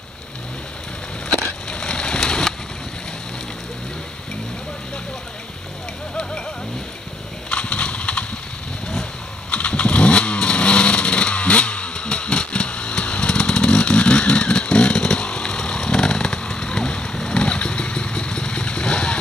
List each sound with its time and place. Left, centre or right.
1.3 s a sound: centre
7.4 s horse: left
9.5 s motorcycle: left